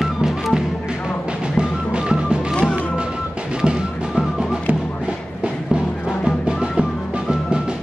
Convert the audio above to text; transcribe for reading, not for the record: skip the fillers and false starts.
Cusco, integrada por su director,